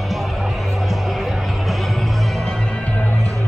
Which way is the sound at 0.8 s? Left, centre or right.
Centre.